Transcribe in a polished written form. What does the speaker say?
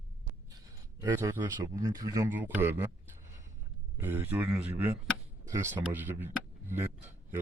Evet arkadaşlar, bugünkü videomuz bu kadardı. Gördüğünüz gibi test amacıyla bir led.